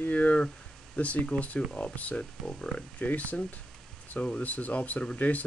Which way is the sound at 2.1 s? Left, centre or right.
Left.